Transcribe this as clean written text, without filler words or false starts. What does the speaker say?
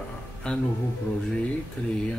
Un nouveau projet, créer.